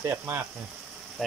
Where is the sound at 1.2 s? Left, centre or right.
Centre.